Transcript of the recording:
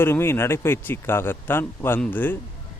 நடைப்பயிற்சிக்காகத்தான் வந்து.